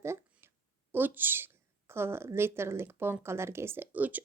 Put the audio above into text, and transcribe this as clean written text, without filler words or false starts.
3 litrlik bankalarga esa 3.